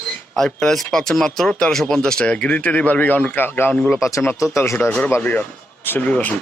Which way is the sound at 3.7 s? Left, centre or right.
Left.